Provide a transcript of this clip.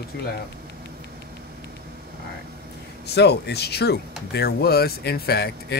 Too loud. All right. So it's true. There was, in fact,